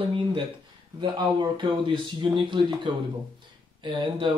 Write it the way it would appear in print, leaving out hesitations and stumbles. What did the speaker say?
Mean that our code is uniquely decodable, and